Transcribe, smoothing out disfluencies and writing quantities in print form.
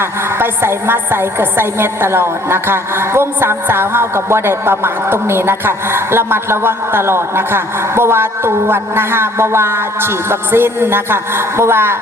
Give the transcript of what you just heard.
ไปใส่มาใส่ก็ใส่แมสตลอดนะคะ วงสามสาวเฮากับบ่ได้ประมาทตรงนี้นะคะ ระมัดระวังตลอดนะคะบ่ว่าตรวจนะคะบ่ว่าฉีดวัคซีนนะคะบ่ว่า